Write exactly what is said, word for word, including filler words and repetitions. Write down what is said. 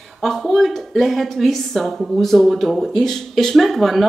A hold lehet visszahúzódó is, és megvannak